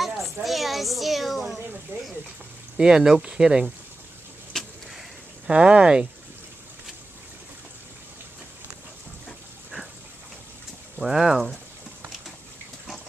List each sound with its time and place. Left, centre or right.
0.0 s a sound: centre
1.9 s speech: right
2.8 s speech: centre
4.5 s a sound: centre
5.5 s speech: right
11.0 s speech: centre